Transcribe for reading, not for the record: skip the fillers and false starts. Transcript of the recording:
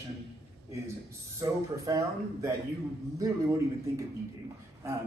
Is so profound that you literally won't even think of eating.